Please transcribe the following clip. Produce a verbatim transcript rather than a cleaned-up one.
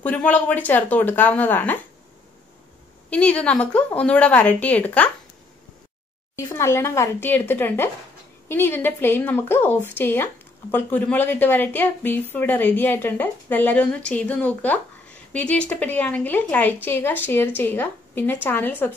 കുരുമുളക് പൊടി ചേർത്ത് കൊടുക്കാവുന്നതാണ്. ഇനി ഇത് നമുക്ക് ഒന്നുകൂടെ വരട്ടിയെടുക്കാം. ബീഫ് നല്ലോണം വരട്ടിയെടുത്തിട്ടുണ്ട്. ഇനി ഇതിന്റെ ഫ്ലെയിം നമുക്ക് ഓഫ് ചെയ്യാം. അപ്പോൾ കുരുമുളക് ഇട്ട് വരട്ടിയ ബീഫ് ഇവിടെ റെഡി ആയിട്ടുണ്ട്. ഇതെല്ലാവരും ഒന്ന് ചെയ്ത് നോക്കുക. വീഡിയോ ഇഷ്ടപ്പെടുകയാണെങ്കിൽ ലൈക്ക് ചെയ്യുക, ഷെയർ ചെയ്യുക, പിന്നെ ചാനൽ സബ്സ്ക്രൈബ്.